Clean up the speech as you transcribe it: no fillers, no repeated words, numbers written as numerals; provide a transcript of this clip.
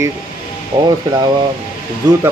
और उसके अलावा जूता।